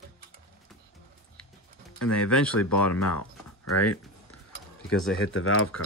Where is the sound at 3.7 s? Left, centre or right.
Left.